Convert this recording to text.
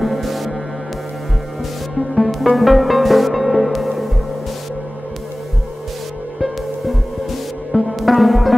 (no speech)